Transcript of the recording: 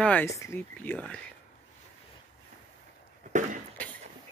How I sleep, y'all.